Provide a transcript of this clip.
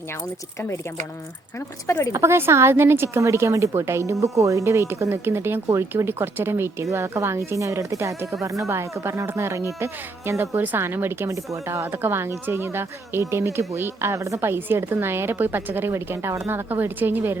ഞാൻ ഒന്ന് ചിക്കൻ മേടിക്കാൻ പോകണം, അങ്ങനെ കുറച്ച് പരിപാടി. അപ്പോൾ ഗൈസ്, ആദ്യം തന്നെ ചിക്കൻ മേടിക്കാൻ വേണ്ടി പോയിട്ട് അതിന്റെ മുമ്പ് കോഴീന്റെ വെയിറ്റ് ഒക്കെ നോക്കി. എന്നിട്ട് ഞാൻ കോഴിക്ക് വേണ്ടി കുറച്ച് നേരം വെയിറ്റ് ചെയ്തു. അതൊക്കെ വാങ്ങിച്ച് കഴിഞ്ഞാൽ അവരുടെ അടുത്ത് ടാറ്റയൊക്കെ പറഞ്ഞ് ബായൊക്കെ പറഞ്ഞ് അവിടെ നിന്ന് ഇറങ്ങിയിട്ട് ഞാൻ എന്താ ഒരു സാധനം മേടിക്കാൻ വേണ്ടി പോകട്ടോ. അതൊക്കെ വാങ്ങിച്ച് കഴിഞ്ഞാൽ ATMക്ക് പോയി. അവിടെ നിന്ന് പൈസ എടുത്ത് നേരെ പോയി പച്ചക്കറി മേടിക്കാൻ. അവിടെ നിന്ന് അതൊക്കെ മേടിച്ച് കഴിഞ്ഞ്.